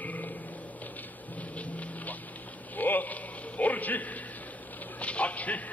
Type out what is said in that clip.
Qua, porgi, tacci.